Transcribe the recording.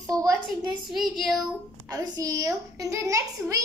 For watching this video. I will see you in the next video.